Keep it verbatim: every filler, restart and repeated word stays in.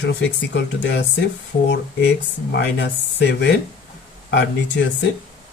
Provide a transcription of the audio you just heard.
Of x equal to দেওয়া আছে four x minus seven আর নিচে আছে।